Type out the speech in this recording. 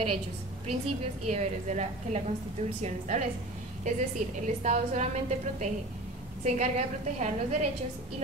Derechos, principios y deberes que la Constitución establece. Es decir, el Estado solamente protege, se encarga de proteger los derechos y